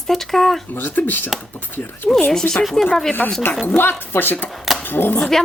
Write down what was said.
Ciasteczka. Może ty byś chciała to potwierać. Nie, ja się świetnie bawię patrząc Tak łatwo się to. Zrobiłam.